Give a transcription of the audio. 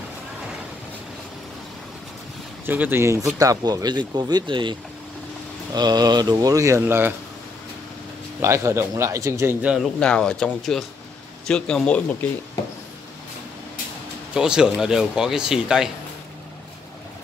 Trước cái tình hình phức tạp của cái dịch Covid thì đồ gỗ Đức Hiền là lại khởi động lại chương trình, lúc nào ở trong trước mỗi một cái chỗ xưởng là đều có cái xì tay.